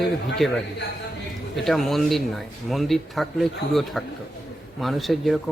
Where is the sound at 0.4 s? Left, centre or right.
Centre.